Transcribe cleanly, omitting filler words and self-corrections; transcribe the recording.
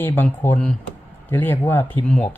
บางคน จะเรียกว่าพิมพ์หมวก